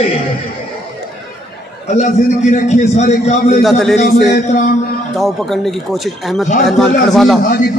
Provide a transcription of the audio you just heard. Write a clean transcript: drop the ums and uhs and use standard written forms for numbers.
अल्लाह जिंदगी रखे सारे काबिल दलेरी से दाव पकड़ने की कोशिश अहमद पहलवान खड़वाला।